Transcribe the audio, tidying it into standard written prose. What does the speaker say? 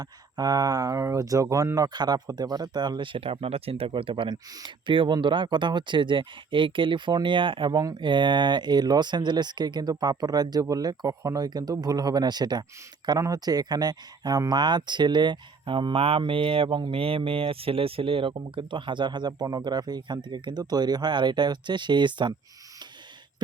জঘন্য খারাপ হতে পারে, তাহলে সেটা আপনারা চিন্তা করতে পারেন। প্রিয় বন্ধুরা, কথা হচ্ছে যে এই ক্যালিফোর্নিয়া এবং এই লস অ্যাঞ্জেলেসকে কিন্তু পাপের রাজ্য বললে কখনোই কিন্তু ভুল হবে না সেটা। কারণ হচ্ছে এখানে মা ছেলে, মা মেয়ে এবং মেয়ে মেয়ে, ছেলে ছেলে, এরকম কিন্তু হাজার হাজার পর্নোগ্রাফি এখান থেকে কিন্তু তৈরি হয়। আর এটাই হচ্ছে সেই স্থান।